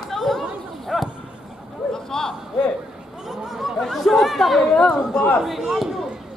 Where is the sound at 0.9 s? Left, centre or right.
Centre.